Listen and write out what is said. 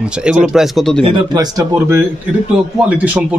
আচ্ছা, এগুলো প্রাইস কত দিবেন? এটার প্রাইসটা পড়বে, এটা একটু কোয়ালিটি সম্পন্ন।